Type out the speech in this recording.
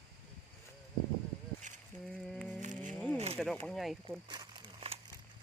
แต่ดอกบางใหญ่ทุกคน